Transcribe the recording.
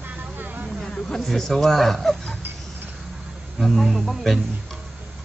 ถือซะว่า มันเป็น